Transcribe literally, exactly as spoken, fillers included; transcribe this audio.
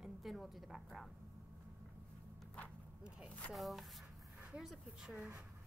And then we'll do the background. Okay, so here's a picture.